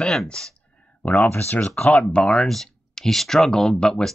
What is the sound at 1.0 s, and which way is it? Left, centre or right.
Speech, left.